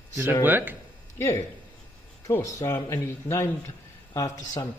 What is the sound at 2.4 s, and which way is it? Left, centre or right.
A man's voice, left.